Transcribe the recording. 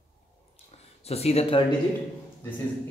So see the third digit, this is